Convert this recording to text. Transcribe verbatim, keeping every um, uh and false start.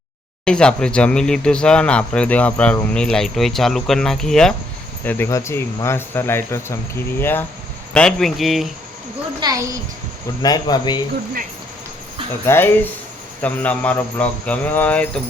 Guys, આપણે જમી લીધું છે અને આપણે દેખો આપણા રૂમની લાઇટો ચાલુ કરી નાખી છે. તો દેખો છે, મસ્ત લાઇટો ચમકી રહી છે. Night Pinky. Good night. Good night ભાભી. Good night. તો ગાઈસ, તમને અમારો બ્લોગ ગમ્યો હોય તો.